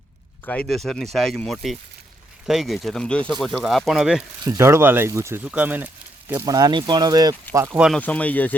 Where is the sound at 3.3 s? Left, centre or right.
Centre.